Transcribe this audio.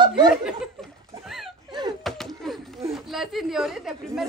La Cindy ahorita, primer.